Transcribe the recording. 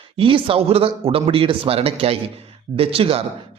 ഈ സൗഹൃദ ഉടമ്പടിയുടെ സ്മരണയ്ക്കായി ഡച്ചുകാർ